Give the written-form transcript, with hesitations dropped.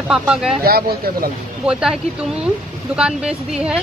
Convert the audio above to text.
पापा गए। क्या बोलते हैं दलाल? बोलता है कि तुम दुकान बेच दी है।